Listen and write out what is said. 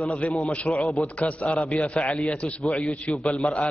ينظم مشروع بودكاست أرابيا فعاليات أسبوع يوتيوب المرأة.